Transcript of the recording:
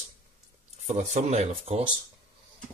For the thumbnail, of course.